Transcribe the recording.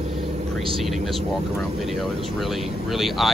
Preceding this walk around video. It was really, really